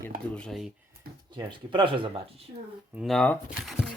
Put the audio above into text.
Duże i ciężkie. Proszę zobaczyć. No.